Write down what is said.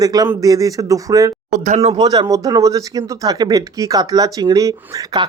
দেখলাম দিয়ে দিয়েছে দুপুরের মধ্যাহ্নভোজ। আর মধ্যাহ্নভোজে কিন্তু থাকে ভেটকি, কাতলা, চিংড়ি,